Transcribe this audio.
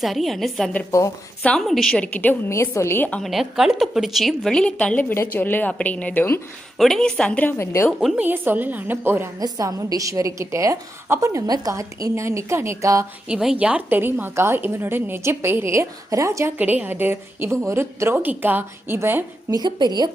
சரியான சந்தர்ப்பம். சாமுண்டீஸ்வரி கிட்ட உண்மையை சொல்லி அவனை கழுத்தை பிடிச்சி வெளியில தள்ள விட சொல்லு அப்படின்னதும் உடனே சந்திரா வந்து உண்மையை சொல்லலான்னு போறாங்க சாமுண்டீஸ்வரி கிட்ட. அப்போ நம்ம கார்த்தி நான் நிக்கானேக்கா, இவன் யார் தெரியுமாக்கா? இவனோட நிஜ பேரு ராஜா கிடையாது, இவன் ஒரு துரோகிக்கா, இவன் மிகப்பெரிய